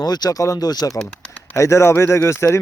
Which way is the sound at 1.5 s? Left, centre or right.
Left.